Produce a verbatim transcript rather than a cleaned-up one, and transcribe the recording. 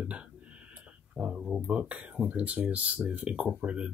Uh, rule book. One thing I'd say is they've incorporated.